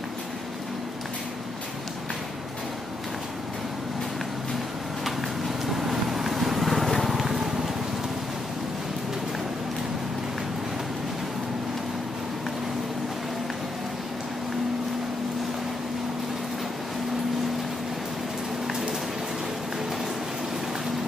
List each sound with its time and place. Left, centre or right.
5.7 s vehicle: centre
7.2 s vehicle: centre
18.7 s a sound: centre